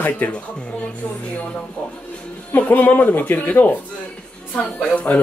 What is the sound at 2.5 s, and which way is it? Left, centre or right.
Speech, left.